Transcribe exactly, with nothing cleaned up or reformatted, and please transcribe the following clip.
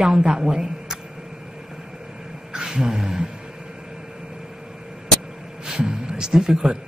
Down that way? Hmm. Hmm. It's difficult.